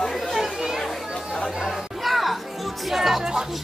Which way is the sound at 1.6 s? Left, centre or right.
Centre.